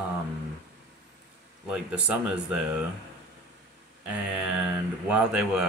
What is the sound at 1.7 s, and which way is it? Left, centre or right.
Speech, centre.